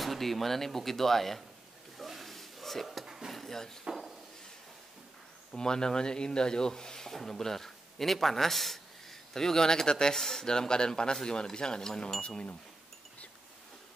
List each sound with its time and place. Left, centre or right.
0.0 s speech: centre
2.0 s a sound: centre
3.3 s dishes: centre
3.8 s speech: centre
5.6 s speech: centre